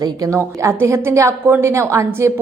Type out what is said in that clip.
ആശ്രയിക്കുന്നു. അദ്ദേഹത്തിന്റെ അക്കൗണ്ടിന് 5.